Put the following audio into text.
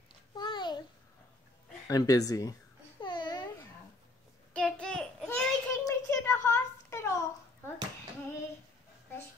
Why? I'm busy. Harry, take me to the hospital. Okay. Let's